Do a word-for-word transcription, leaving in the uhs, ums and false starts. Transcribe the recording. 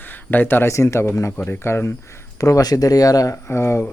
তারাই চিন্তা ভাবনা করে। কারণ প্রবাসীদের ইয়ারা।